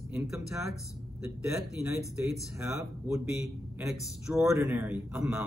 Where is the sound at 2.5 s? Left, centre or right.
Centre.